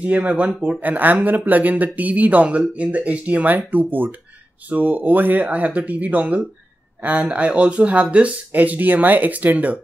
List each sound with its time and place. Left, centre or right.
0.0 s speech: right